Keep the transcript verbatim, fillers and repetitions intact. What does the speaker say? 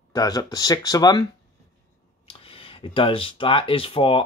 Does up to six of them. It does, that is for